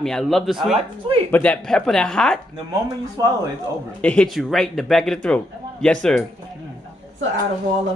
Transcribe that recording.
I love the sweet, I like the sweet. But that pepper, that hot, the moment you swallow it, it's over. It hits you right in the back of the throat. Yes, sir. So out of all of